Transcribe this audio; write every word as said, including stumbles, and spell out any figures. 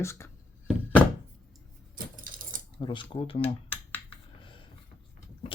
Диск. Розкрутимо.